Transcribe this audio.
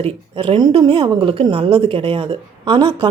ரெண்டுமே அவங்களுக்கு நல்லது கிடையாது. ஆனால்.